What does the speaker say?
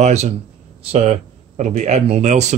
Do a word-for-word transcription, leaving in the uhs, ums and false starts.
Horizon. So that'll be Admiral Nelson.